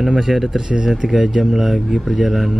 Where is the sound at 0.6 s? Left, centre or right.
Centre.